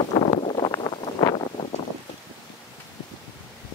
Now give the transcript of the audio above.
(no speech)